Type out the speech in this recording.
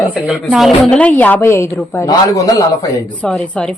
Single piece. ₹455. 445. Sorry.